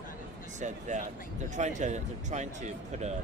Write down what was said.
Said that they're trying to put a